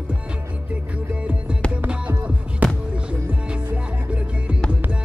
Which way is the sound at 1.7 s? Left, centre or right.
Centre.